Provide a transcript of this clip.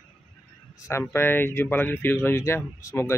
Sampai jumpa lagi di video selanjutnya. Semoga.